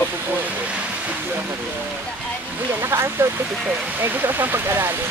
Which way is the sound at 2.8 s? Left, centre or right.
Right.